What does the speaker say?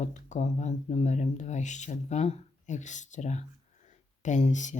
Podkowa z numerem 22, ekstra pensja.